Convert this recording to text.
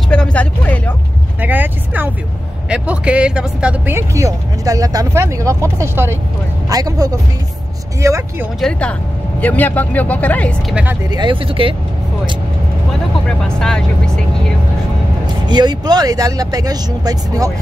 Pegar amizade com ele, ó. Não é gaiatice não, viu? É porque ele tava sentado bem aqui, ó. Onde Dalila tá. Não foi, amiga? Agora conta essa história aí. Foi. Aí como foi que eu fiz? E eu aqui, ó, onde ele tá. Meu banco era esse aqui, minha cadeira. Aí eu fiz o quê? Foi. Quando eu comprei a passagem, eu pensei que íamos juntas. E eu implorei, Dalila pega junto. Aí disse,